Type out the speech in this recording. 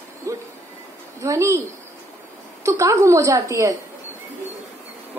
ध्वनि, तू कहाँ गुम हो जाती है?